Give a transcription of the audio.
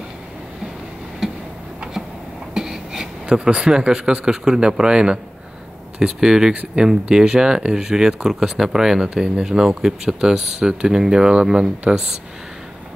Ta prasme, kažkas kažkur nepraeina. Tai spėju, reiks imt dėžę ir žiūrėt, kur kas nepraeina. Tai nežinau, kaip čia tas tuning developmentas.